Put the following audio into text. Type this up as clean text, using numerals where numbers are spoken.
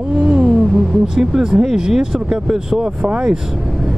Um simples registro que a pessoa faz.